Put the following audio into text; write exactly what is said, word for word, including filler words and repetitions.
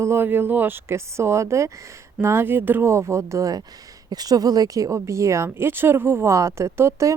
Столові ложки соди на відро води, якщо великий об'єм, і чергувати то тим.